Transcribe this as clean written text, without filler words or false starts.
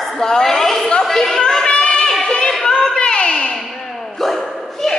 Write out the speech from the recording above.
Slow, slow, keep moving, keep moving. Good. Here.